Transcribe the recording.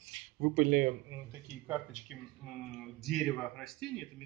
Выпали такие карточки дерева растений. Это